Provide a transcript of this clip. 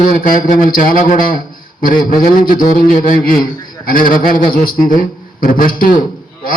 కార్యక్రమాలు చాలా కూడా మరి ప్రజల నుంచి దూరం చేయడానికి అనేక రకాలుగా చూస్తుంది. మరి ఫస్ట్.